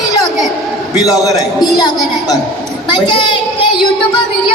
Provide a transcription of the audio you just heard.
Blogger. Blogger आहे. Blogger आहे. बर. म्हणजे ते युट्यूबवर व्हिडिओ.